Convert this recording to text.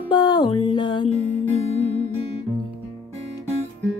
Bao lần.